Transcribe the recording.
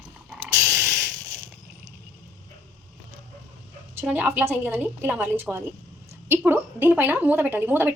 చూడండి, half glass అయింది కదండి. ఇలా మరలించుకోవాలి. ఇప్పుడు దీనిపైన మూత పెట్టండి. మూత.